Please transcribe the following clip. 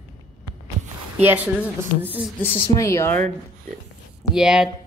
Yeah, so this is my yard. Yeah.